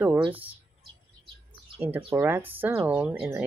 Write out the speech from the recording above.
Doors in the correct zone, and I